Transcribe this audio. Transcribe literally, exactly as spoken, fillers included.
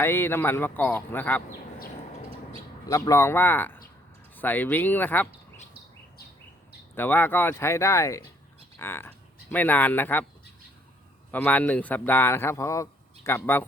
น้ำมันมะกอกนะครับ รับรองว่า ใสวิ้งนะครับ แต่ว่าก็ใช้ได้ อ่าไม่นานนะครับ ประมาณหนึ่งสัปดาห์นะครับเพราะกลับมา